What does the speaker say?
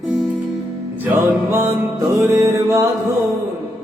জন্মান্তরের বাঁধন।